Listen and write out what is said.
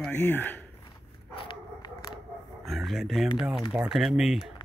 Right here. There's that damn dog barking at me.